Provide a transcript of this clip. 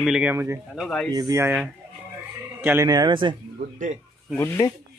मिल गया मुझे। Hello guys, ये भी आया है। क्या लेने आया वैसे? गुड्डे। गुड्डे?